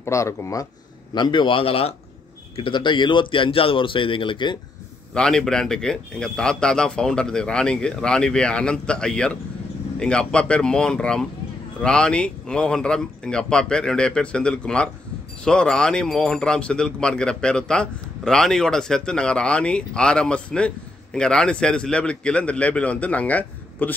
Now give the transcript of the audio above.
சூப்பராக இருக்கும்மா, நம்பி வாங்கலாம். கிட்டத்தட்ட 75வது வருஷம் இது எங்களுக்கு ராணி பிராண்டுக்கு. எங்கள் தாத்தா தான் ஃபவுண்டர் இது ராணிக்கு, ராணி வே அனந்த ஐயர். எங்கள் அப்பா பேர் மோகன் ராம், ராணி மோகன் ராம் எங்கள் அப்பா பேர், என்னுடைய பேர் செந்தில்குமார். ஸோ ராணி மோகன் ராம் செந்தில்குமார்ங்கிற பேரை தான் ராணியோட சேர்த்து நாங்கள் ராணி ஆர்எம்எஸ்னு எங்கள் ராணி சாரீஸ் லேபிளுக்கு கீழே இந்த லேபிளை வந்து நாங்கள் புதுசு.